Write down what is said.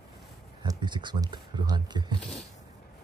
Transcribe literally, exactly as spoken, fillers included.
Happy six month Ruhan के।